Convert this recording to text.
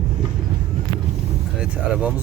Evet, arabamız.